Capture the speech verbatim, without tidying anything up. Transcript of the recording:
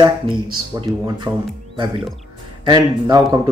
Exact needs what you want from Webilo. And now come to